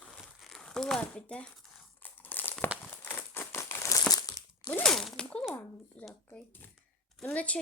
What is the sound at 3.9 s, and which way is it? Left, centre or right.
Crumpling, left.